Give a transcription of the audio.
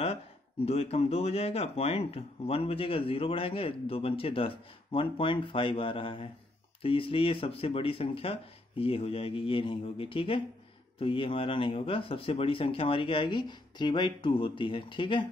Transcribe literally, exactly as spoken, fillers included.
दो एकम दो हो जाएगा, पॉइंट वन बजेगा, जीरो बढ़ाएंगे, दो पंचे दस, one point five आ रहा है। तो इसलिए ये सबसे बड़ी संख्या ये हो जाएगी, ये नहीं होगी, ठीक है। तो ये हमारा नहीं होगा। सबसे बड़ी संख्या हमारी क्या आएगी, three by two होती है, ठीक है।